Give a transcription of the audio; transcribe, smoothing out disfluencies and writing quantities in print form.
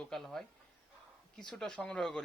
Local হয়, কিছুটা সংগ্রহ করি।